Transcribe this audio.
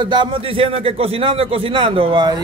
Estamos diciendo que cocinando, cocinando, va.